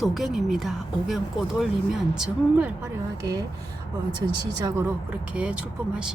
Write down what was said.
오경입니다. 오경 꽃 올리면 정말 화려하게 전시작으로 그렇게 출품하시.